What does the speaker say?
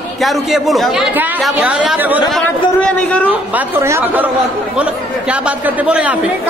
क्या रुकिए, बोलो क्या बोलो यहाँ पे, बोलो। बात करूँ या नहीं करूँ? बात करो यहाँ पे, बोलो, बोलो क्या बात करते, बोलो यहाँ पे।